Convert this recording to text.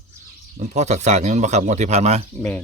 มันพ่อสักๆนี่มันบ่ครับงวดที่ผ่านมา แม่น